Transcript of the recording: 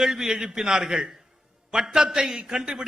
கேள்வி எழுப்பினார்கள். வட்டத்தை கண்டுபிடி.